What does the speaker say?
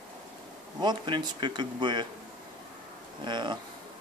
Вот, в принципе, как бы.